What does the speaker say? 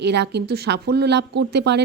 এরা কিন্তু সাফল্য লাভ করতে পারে।